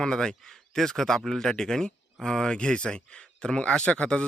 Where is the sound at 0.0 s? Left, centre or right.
Centre.